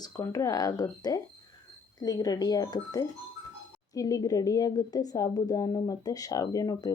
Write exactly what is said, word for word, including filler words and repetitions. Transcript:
ಕೊಂಡ್ರೆ ಆಗುತ್ತೆ. ಇಲ್ಲಿಗೆ ರೆಡಿ ಆಗುತ್ತೆ. ಇಲ್ಲಿಗೆ ರೆಡಿಯಾಗುತ್ತೆ ಸಾಬುದಾನ ಮತ್ತು ಶಾವಿಗೆನ ಉಪಯೋಗ.